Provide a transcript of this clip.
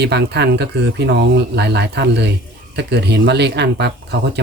บางท่านก็คือพี่น้องหลายๆท่านเลย ถ้าเกิดเห็นว่าเลขอั้นปั๊บเขาก็จะ